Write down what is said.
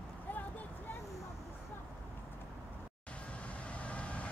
Herhalde tren.